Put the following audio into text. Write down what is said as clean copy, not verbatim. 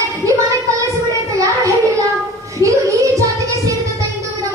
ಈ ಮನೆ ಕಲ್ಲೆಸಬೇಡಿ ಅಂತ ಯಾರು ಹೇಳಿಲ್ಲ. ಇದು ಈ ಜಾತಿಗೆ ಸೇರಿದಂತ ಹಿಂದುವಿನ.